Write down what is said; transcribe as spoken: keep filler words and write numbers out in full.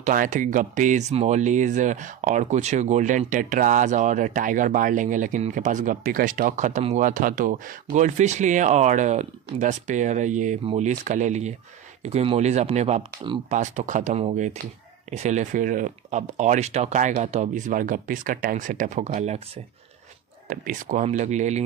तो आए थे कि गप्पीज़, मोलीज़ और कुछ गोल्डन टेट्राज और टाइगर बार लेंगे, लेकिन इनके पास गप्पी का स्टॉक ख़त्म हुआ था तो गोल्ड फिश लिए और दस पेयर ये मोलीज़ का ले लिए, क्योंकि मोलीज़ अपने पास तो ख़त्म हो गई थी, इसीलिए फिर अब और स्टॉक आएगा तो अब इस बार गप्पीज़ का टैंक सेटअप होगा अलग से। तब इसको हम लोग ले लिए।